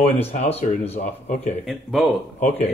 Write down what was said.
Oh, in his house or in his office? Okay. In both. Okay.